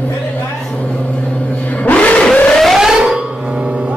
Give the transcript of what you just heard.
Hit it, man.